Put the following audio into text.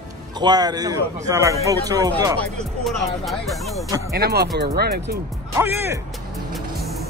Quiet as hell. Sound like a motor car. And that motherfucker running too. Oh yeah.